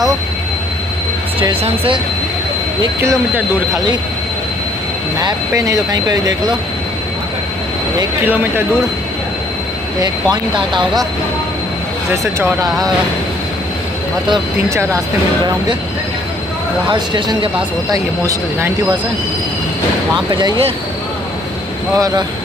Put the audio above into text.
Station से 1 kilometre दूर, खाली मैप पे नहीं तो कहीं पे भी देख लो, 1 किलोमीटर दूर एक पॉइंट आता होगा, जैसे चौराहा, मतलब 3-4 रास्ते मिल रहे होंगे, वो हर स्टेशन के पास होता ही है मोस्टली 90%। वहाँ पे जाइए और।